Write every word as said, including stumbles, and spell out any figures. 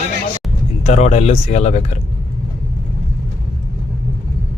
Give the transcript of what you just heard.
ಇಂಥ ರೋಡ್ ಎಲ್ಲೂ ಸಿಗಲ್ಲ ಬೇಕಾದ್ರೆ.